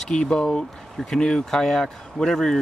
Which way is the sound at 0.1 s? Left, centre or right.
Centre.